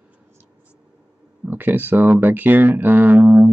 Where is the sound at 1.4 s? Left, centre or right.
Right.